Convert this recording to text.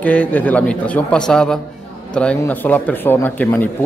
Que desde la administración pasada traen una sola persona que manipula.